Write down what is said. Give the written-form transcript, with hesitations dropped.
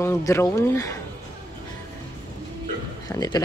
Drone. Andito.